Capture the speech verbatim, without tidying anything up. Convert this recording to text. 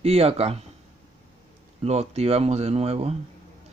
Y acá lo activamos de nuevo.